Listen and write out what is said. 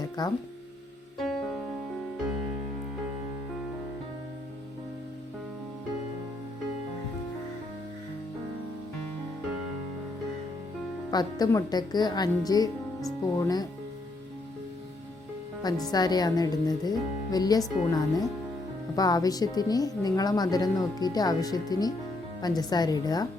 ചേർക്കാം. 10 മുട്ടക്ക് 5 സ്പൂണ് പഞ്ചസാരയാണ് ഇടുന്നത്. വലിയ സ്പൂണാണ്. അപ്പോൾ ആവശ്യത്തിന് നിങ്ങളെ മധുരം നോക്കിയിട്ട് ആവശ്യത്തിന് പഞ്ചസാര ഇടുക.